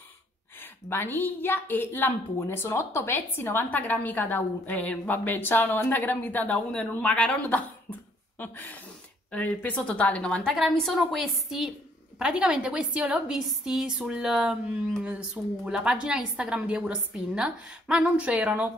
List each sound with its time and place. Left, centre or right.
0.6 s a woman's voice: left
7.9 s cough: centre
8.4 s a woman's voice: left
10.5 s a woman's voice: centre